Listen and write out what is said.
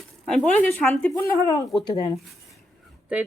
আমি বলেছি শান্তিপূর্ণভাবে আমাকে করতে দেয় না। তো।